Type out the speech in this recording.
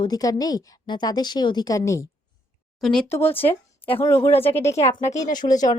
অধিকার নেই, না তাদের সেই অধিকার নেই? তো নেত্য বলছে, এখন রঘু রাজাকে ডেকে আপনাকেই না শুলে।